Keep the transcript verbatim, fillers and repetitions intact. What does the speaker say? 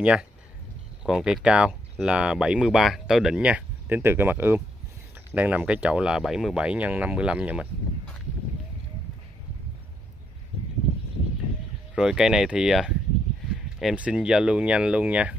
Nha. Còn cây cao là bảy mươi ba tới đỉnh nha, tính từ cái mặt ươm. Đang nằm cái chậu là bảy mươi bảy nhân năm mươi lăm nha mình. Rồi cây này thì em xin giao lưu nhanh luôn nha.